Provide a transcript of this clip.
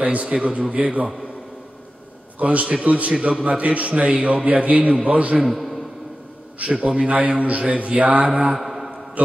Watykańskiego II w Konstytucji dogmatycznej i objawieniu Bożym przypominają, że wiara to